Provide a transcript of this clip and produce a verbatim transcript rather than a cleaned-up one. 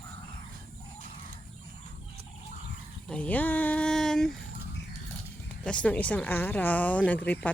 Ayan. Tapos nung isang araw, nagripat.